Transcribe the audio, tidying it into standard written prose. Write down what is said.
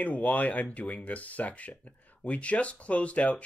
Why I'm doing this section. We just closed out